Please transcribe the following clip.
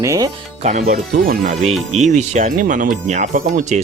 కనబడుతూ ఉన్నవి. ఈ విషయాన్ని మనము జ్ఞాపకము.